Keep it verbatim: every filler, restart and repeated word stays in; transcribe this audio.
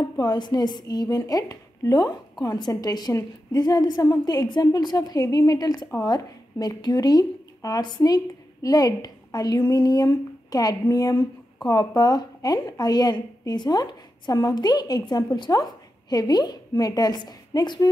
Poisonous even at low concentration. These are the some of the examples of heavy metals are mercury, arsenic, lead, aluminium, cadmium, copper and iron. These are some of the examples of heavy metals. Next we